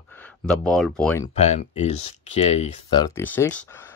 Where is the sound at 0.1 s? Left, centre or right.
Centre.